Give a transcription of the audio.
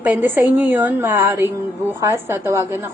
Depende sa inyo yun, maaaring bukas tatawagan ako.